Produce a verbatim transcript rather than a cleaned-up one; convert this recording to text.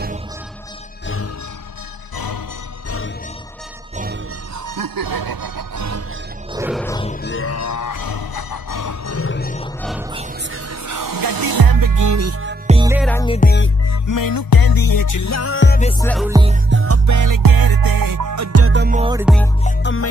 گڈی لیمبورگینی پیلے رنگ دی، مینوں کہندی اے چلاوے سلولی، اوہ پہلے گیئر تے اوہ جدوں موڑدی۔ اوہ۔